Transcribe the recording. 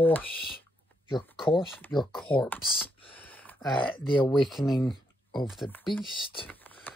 Corpse. The Awakening of the Beast.